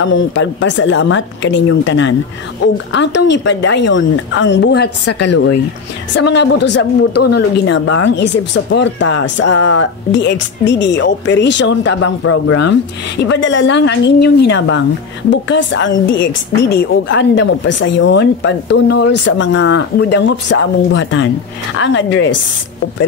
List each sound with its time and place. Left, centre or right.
0.0 s speech: left
6.1 s speech: left